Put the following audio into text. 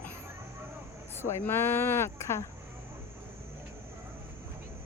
สวยมากค่ะ